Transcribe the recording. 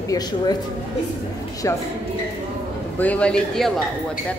Вешивает. Сейчас. Было ли дело? Вот это.